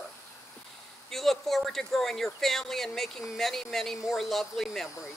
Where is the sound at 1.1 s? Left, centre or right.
Centre.